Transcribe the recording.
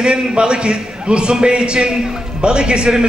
Dursun Bey için Balıkesir'imiz.